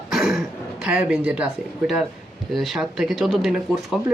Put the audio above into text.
থায়াবিন যেটা আছে ওইটার 7 থেকে 14 দিনের কোর্স কমপ্লিট।